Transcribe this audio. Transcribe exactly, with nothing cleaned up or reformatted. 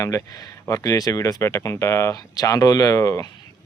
Work చేసే videos పెట్టకుండా చాలా రోజులు.